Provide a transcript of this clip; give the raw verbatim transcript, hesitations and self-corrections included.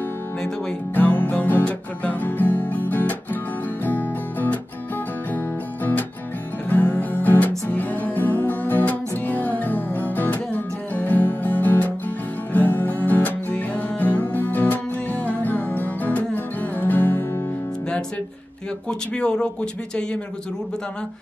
नहीं तो वही डाउन डाउन और चक्कर down. Ram Siya Ram Siya Ram जय जय राम, राम सिया राम सिया राम जय जय राम। That's it, ठीक है। कुछ भी और हो, कुछ भी चाहिए मेरे को ज़रूर बताना।